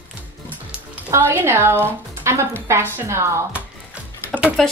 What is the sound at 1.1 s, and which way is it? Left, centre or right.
Speech, right.